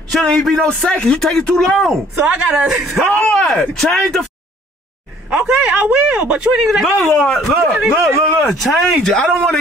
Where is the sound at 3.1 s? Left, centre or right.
Centre.